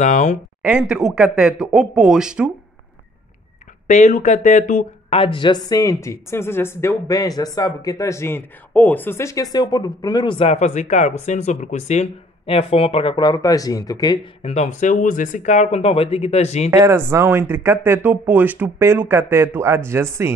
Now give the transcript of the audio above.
Entre o cateto oposto pelo cateto adjacente. Se você já se deu bem, já sabe o que é tangente. Ou, se você esqueceu, pode primeiro usar, fazer cálculo, seno sobre cosseno, é a forma para calcular o tangente, ok? Então, você usa esse cálculo, então vai ter que tangente é a razão entre cateto oposto pelo cateto adjacente.